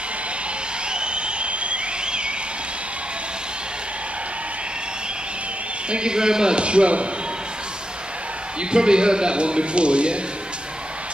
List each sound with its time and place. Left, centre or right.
0.9 s a sound: right
5.9 s speech: right
8.5 s speech: right